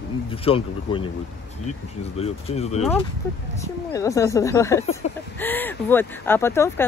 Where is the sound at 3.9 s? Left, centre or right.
Centre.